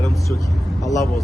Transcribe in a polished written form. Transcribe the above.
Aramız çok iyi. Allah bozmasın.